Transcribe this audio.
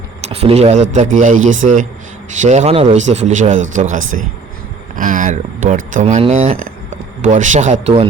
Police হেফাজত থেকে I গেছে, সে এখনও রয়েছে পুলিশ হেফাজতের কাছে। আর বর্তমানে বর্ষা খাতুন।